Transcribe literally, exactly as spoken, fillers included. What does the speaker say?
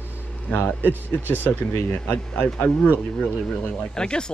Uh, it's, it's just so convenient. I, I, I really, really, really like this. And I guess